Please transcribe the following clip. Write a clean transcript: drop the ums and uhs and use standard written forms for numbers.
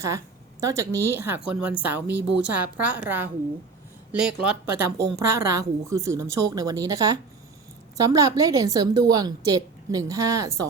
คะนอกจากนี้หากคนวันเสาร์มีบูชาพระราหู เลขล็อตประจำองค์พระราหูคือสื่อนำโชคในวันนี้นะคะ สำหรับเลขเด่นเสริมดวง 7 1 5 2